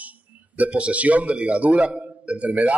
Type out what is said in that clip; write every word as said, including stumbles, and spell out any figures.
De posesión, de ligadura, de enfermedad.